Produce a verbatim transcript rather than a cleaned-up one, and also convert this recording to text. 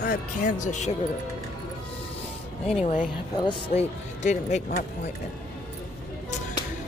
Five cans of sugar. Anyway, I fell asleep. Didn't make my appointment.